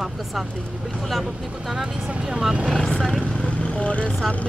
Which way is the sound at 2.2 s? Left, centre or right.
Centre.